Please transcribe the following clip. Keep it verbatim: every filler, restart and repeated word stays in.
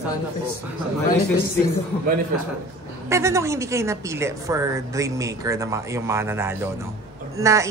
Sana po. Manifesting po. Manifest po. Pero nung hindi kayo napili for Dream Maker na mga, yung mga nanalo, no? Na.